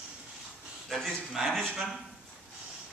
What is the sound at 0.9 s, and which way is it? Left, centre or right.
Speech, centre.